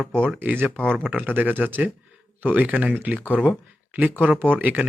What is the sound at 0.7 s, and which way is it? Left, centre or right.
Speech, centre.